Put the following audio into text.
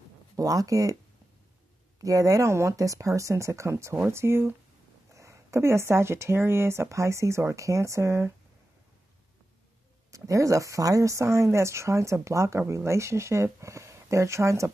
Block it. Yeah, they don't want this person to come towards you. Could be a Sagittarius, a Pisces, or a Cancer. There's a fire sign that's trying to block a relationship. They're trying to